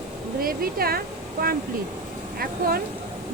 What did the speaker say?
গ্রেভিটা কমপ্লিট। এখন।